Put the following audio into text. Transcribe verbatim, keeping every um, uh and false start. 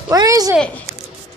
Where is it?